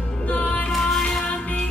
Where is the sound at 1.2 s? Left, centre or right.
Centre.